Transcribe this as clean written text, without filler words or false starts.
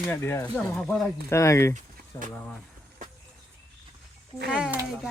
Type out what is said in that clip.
তাই নাকি?